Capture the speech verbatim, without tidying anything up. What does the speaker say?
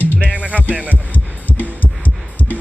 แรงนะครับแรงนะครับ